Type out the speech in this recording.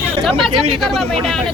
ઝપાઝપી કરવા માંડ્યા અને.